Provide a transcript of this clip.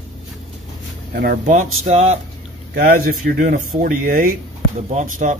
And our bump stop, guys, if you're doing a 48, the bump stop